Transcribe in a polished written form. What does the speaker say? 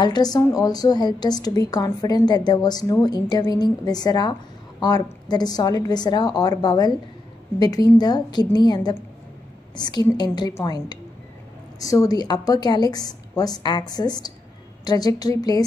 Ultrasound also helped us to be confident that there was no intervening viscera, or that is solid viscera or bowel, between the kidney and the skin entry point. So the upper calyx was accessed, trajectory placed.